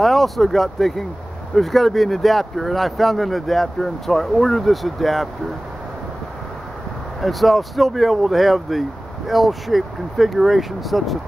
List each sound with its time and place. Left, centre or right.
0.0 s speech: centre
7.2 s speech: centre